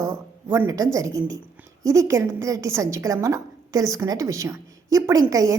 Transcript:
ఉండటం జరిగింది. ఇది కిందటి సంచికలో మనం తెలుసుకునే విషయం. ఇప్పుడు ఇంకా ఏం